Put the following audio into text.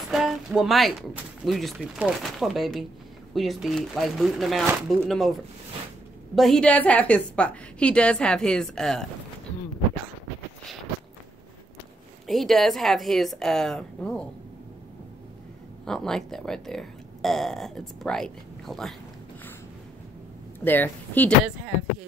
Stuff. Well, Mike, we just be poor, poor baby. We just be like booting him out, booting him over. But he does have his spot. He does have his, yeah. He does have his, oh, I don't like that right there. It's bright. Hold on. There. He does have his.